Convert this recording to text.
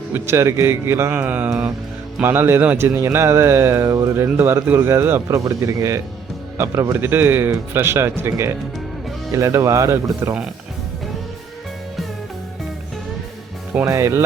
உச்சா இருக்கைக்கெல்லாம் மணல் எதுவும் வச்சுருந்தீங்கன்னா அதை ஒரு 2 வாரத்துக்கு ஒருக்காவது அப்புறப்படுத்திடுங்க. அப்புறப்படுத்திட்டு ஃப்ரெஷ்ஷாக வச்சுருங்க. இல்லாட்டி வாடகை கொடுத்துரும். பூனை எல்லா.